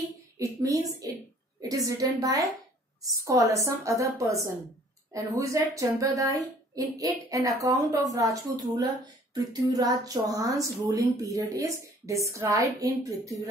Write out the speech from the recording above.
It means it is written by scholar, some other person. And who is that? Chandradai. In it, an account of Rajput ruler Prithviraj Chauhan's ruling period is described in.